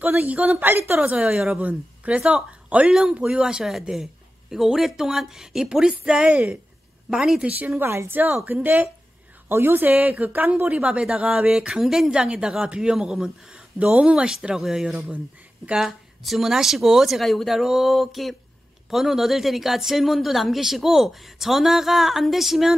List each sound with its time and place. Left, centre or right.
0.2 s a woman's voice: right
7.4 s a woman's voice: right
7.8 s a woman's voice: right
8.5 s a woman's voice: right
9.5 s a woman's voice: right
10.9 s speech: centre
11.5 s speech: centre
12.1 s speech: centre
15.8 s speech: centre